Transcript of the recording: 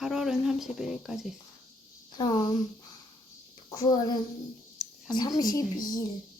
8월은 31일까지 있어. 그럼 9월은 30일. 32일.